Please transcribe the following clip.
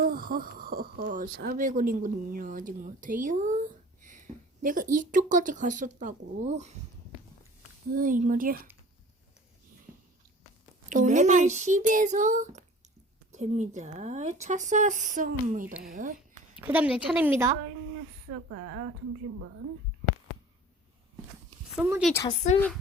허허허, 400원이군요. 아직 못해요? 내가 이쪽까지 갔었다고. 이 말이야. 너네만 레벨 10에서 됩니다. 찾았습니다. 그 다음 내 차례입니다. 사이너스가 잠시만. 스무디 잤습니다.